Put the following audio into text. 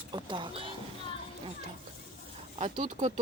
Отак. Отак. А тут коток.